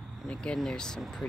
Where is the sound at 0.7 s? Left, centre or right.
Centre.